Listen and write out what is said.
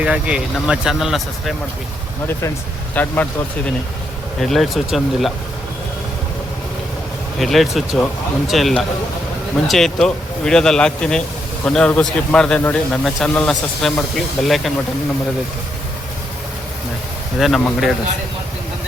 ಹೀಗಾಗಿ ನಮ್ಮ ಚಾನಲ್ನ ಸಬ್ಸ್ಕ್ರೈಬ್ ಮಾಡ್ಕೊಳ್ಳಿ. ನೋಡಿ ಫ್ರೆಂಡ್ಸ್, ಸ್ಟಾರ್ಟ್ ಮಾಡಿ ತೋರಿಸಿದ್ದೀನಿ. ಹೆಡ್ಲೈಟ್ ಸ್ವಿಚ್ ಒಂದಿಲ್ಲ. ಹೆಡ್ಲೈಟ್ ಸ್ವಿಚ್ಚು ಮುಂಚೆ ಇಲ್ಲ, ಮುಂಚೆ ಇತ್ತು. ವಿಡಿಯೋದಲ್ಲಿ ಹಾಕ್ತೀನಿ, ಕೊನೆವರೆಗೂ ಸ್ಕಿಪ್ ಮಾಡಿದೆ ನೋಡಿ. ನನ್ನ ಚಾನಲ್ನ ಸಬ್ಸ್ಕ್ರೈಬ್ ಮಾಡ್ಕೊಳ್ಳಿ, bell icon button ಮರೆಯೋದಕ್ಕೆ. ಇದೇ ನಮ್ಮ ಅಂಗಡಿ ಅಡ್ರೆಸ್.